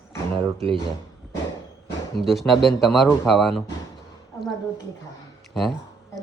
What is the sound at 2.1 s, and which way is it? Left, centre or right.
Speech, centre.